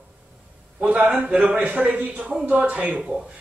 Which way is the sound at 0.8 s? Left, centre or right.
Right.